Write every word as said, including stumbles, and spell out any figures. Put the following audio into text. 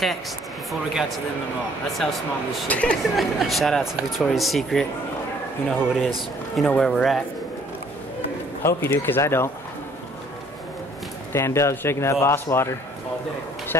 Text before we got to the mall. That's how small this shit is. Shout out to Victoria's Secret. You know who it is. You know where we're at. Hope you do, because I don't. Dan Dubs drinking that Voss water. All day. Shout